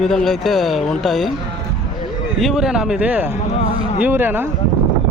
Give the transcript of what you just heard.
ఈ విధంగా అయితే ఉంటాయి. ఈ ఊరేనా మీది? ఈ ఊరేనా?